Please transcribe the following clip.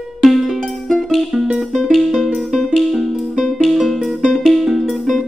(no speech)